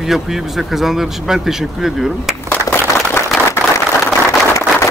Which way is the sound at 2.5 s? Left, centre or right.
Left.